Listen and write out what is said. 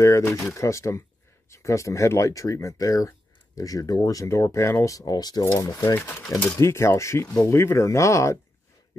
There's your custom headlight treatment there. There's your doors and door panels, all still on the thing. And the decal sheet, believe it or not,